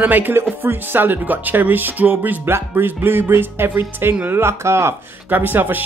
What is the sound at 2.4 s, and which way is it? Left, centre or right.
Speech, right.